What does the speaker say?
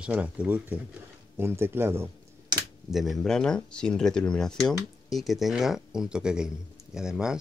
Personas que busquen un teclado de membrana sin retroiluminación y que tenga un toque gaming. Y además